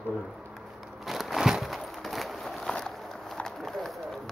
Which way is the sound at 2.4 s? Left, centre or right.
Centre.